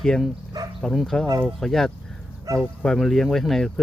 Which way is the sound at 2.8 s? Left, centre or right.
Centre.